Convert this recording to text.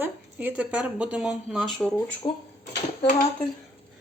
І тепер будемо нашу ручку давати.